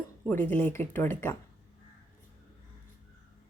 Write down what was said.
കൂടി ഇതിലേക്ക് ഇട്ട് കൊടുക്കാം.